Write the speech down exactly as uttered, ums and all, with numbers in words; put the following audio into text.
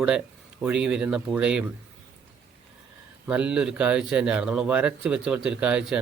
ഒഴുകി വരുന്ന പുഴയും നല്ലൊരു കാഴ്ച തന്നെയാണ്. നമ്മൾ വരച്ച് വെച്ച പോലത്തെ ഒരു കാഴ്ചയാണ്.